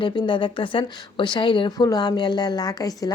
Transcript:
পিন্দা দেখতেছেন, ওই শাড়ির ফুলও আমি আল্লাহ আল্লাহ আঁকাইছিলাম।